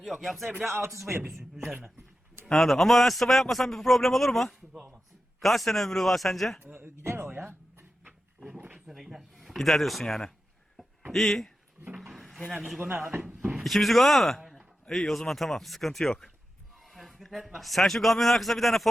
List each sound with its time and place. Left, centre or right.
0.0 s a man's voice: centre
2.5 s a man's voice: centre
6.7 s a sound: right
8.4 s a sound: right
8.9 s a sound: centre
9.6 s a man's voice: centre
10.0 s speech: centre
11.9 s drawer open or close: centre
12.9 s speech: right
13.2 s a sound: right
13.7 s a man's voice: centre
16.7 s a man's voice: centre